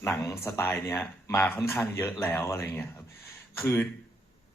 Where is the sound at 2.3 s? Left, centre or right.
Left.